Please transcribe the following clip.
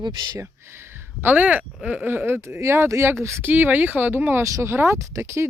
Взагалі. Але я як з Києва їхала, думала, що град такий.